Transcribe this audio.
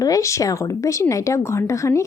Share করি। বেশি না, এটা ঘন্টাখানিক।